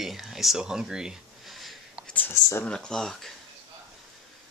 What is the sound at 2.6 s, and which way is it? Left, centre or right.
Speech, centre.